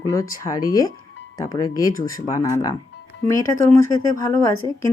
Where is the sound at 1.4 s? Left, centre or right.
Centre.